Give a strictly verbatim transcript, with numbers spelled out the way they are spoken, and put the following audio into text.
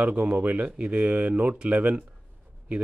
இருக்கும் மொபைலு. இது note eleven. இது.